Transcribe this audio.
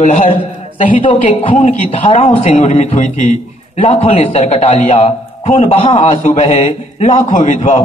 लहर शहीदों के खून की धाराओं से निर्मित हुई थी। लाखों ने सर कटा लिया, खून बहा, आंसू बहे, लाखों विधवा।